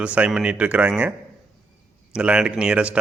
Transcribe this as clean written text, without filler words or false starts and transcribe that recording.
விவசாயம் பண்ணிகிட்டு இருக்கிறாங்க. இந்த லேண்டுக்கு நியரஸ்ட்டாக.